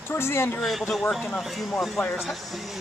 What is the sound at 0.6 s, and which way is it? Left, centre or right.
Speech, centre.